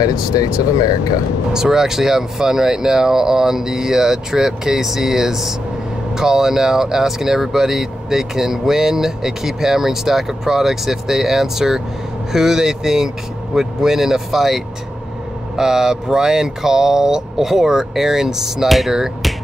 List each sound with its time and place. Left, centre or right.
0.1 s speech: centre